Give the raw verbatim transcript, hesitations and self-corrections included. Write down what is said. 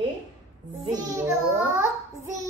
Zero. Zero.